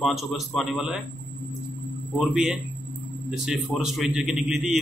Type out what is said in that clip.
5 अगस्त को आने वाला है। और भी है, जैसे फॉरेस्ट रेंजर की निकली थी।